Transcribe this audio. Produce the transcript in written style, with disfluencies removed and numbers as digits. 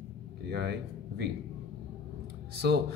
KIV. So